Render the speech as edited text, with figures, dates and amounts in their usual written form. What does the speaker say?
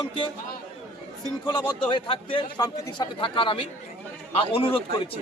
শৃঙ্খলাবদ্ধ হয়ে থাকতে, সম্প্রীতির সাথে থাকার আমি অনুরোধ করেছি।